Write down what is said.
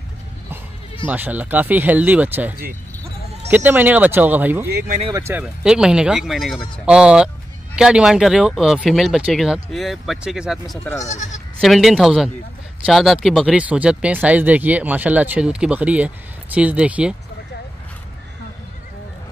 माशाल्लाह काफ़ी हेल्दी बच्चा है जी। कितने महीने का बच्चा होगा भाई वो? ये एक महीने का बच्चा है भाई। एक महीने का? एक महीने का बच्चा है। और क्या डिमांड कर रहे हो फीमेल बच्चे के साथ? ये बच्चे के साथ में 17,000। 17,000। 4 दांत की बकरी सोजत में, साइज़ देखिए माशाल्लाह अच्छे दूध की बकरी है, चीज़ देखिए।